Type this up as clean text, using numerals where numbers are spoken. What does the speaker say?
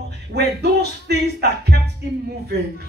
Were those things that kept him moving.